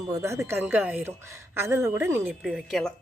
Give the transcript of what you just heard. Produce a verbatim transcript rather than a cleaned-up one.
போது அது கங்கை ஆயிரும். அதில் கூட நீங்கள் இப்படி வைக்கலாம்.